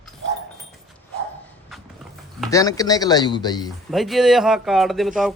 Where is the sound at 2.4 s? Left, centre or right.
Centre.